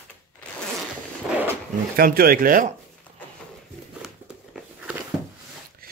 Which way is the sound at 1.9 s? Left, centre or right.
Right.